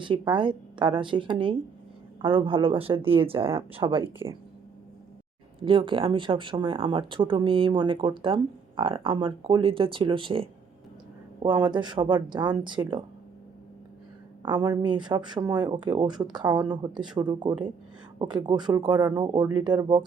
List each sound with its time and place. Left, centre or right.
0.0 s speech: right
5.6 s speech: right
14.4 s speech: centre